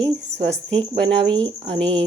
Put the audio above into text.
સ્વસ્તિક બનાવી અને.